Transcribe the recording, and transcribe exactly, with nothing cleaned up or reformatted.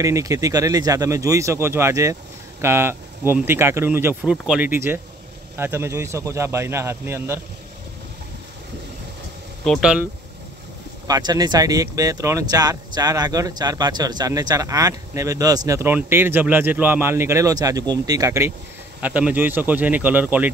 કાકડીની ખેતી કરેલી છે. આ તમે જોઈ શકો છો, આજે કા ગોમતી કાકડીનું જે ફ્રૂટ ક્વોલિટી છે, આ તમે જોઈ શકો છો. આ ભાઈના હાથની અંદર ટોટલ પાછળની સાઈડ એક, બે, ત્રણ, ચાર, ચાર આગળ, ચાર પાછળ, ચાર ને ચાર આઠ ને બે દસ ને ત્રણ તેર જબલા જેટલો આ માલ નીકળેલો છે આજે ગોમતી કાકડી. આ તમે જોઈ શકો છો એની કલર ક્વોલિટી.